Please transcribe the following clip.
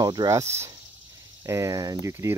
Address, and you could either